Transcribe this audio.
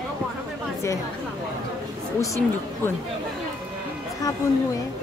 이제 56분, 4분 후에.